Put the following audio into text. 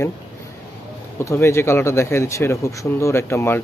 প্রথমে যে কালারটা দেখা দিচ্ছে এটা খুব সুন্দর একটা।